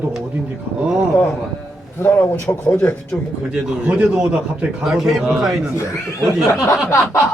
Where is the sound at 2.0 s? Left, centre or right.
Left.